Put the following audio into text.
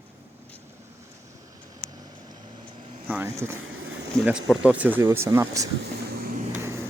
А, і тут біля спортовців з'явився напис.